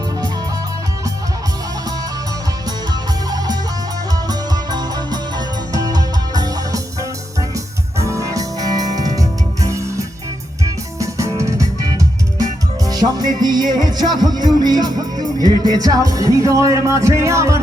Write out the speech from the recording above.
সামনে দিয়ে যখন তুমি হেঁটে যাও, হৃদয়ের মাঝে আমার।